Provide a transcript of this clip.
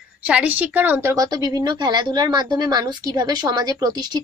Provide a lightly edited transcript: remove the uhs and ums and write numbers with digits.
শারীরশিক্ষার অন্তর্গত বিভিন্ন খেলাধুলার মাধ্যমে মানুষ কিভাবে সমাজে প্রতিষ্ঠিত।